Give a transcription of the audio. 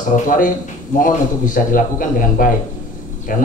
Rowokwaru mohon untuk bisa dilakukan dengan baik. Karena